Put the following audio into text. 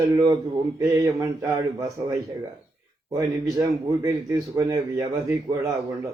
లోకి వంపేయమంటాడు బసవయ్య గారు. ఓ నిమిషం ఊపిరి తీసుకునే వ్యవధి కూడా ఉండదు.